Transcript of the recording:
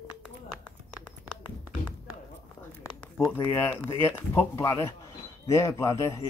But the pump bladder, the air bladder,